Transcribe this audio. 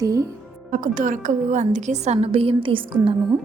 నాకు దొరకవు, అందుకే సన్న బియ్యం తీసుకున్నాను.